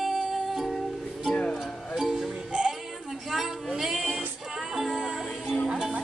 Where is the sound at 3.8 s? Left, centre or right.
Centre.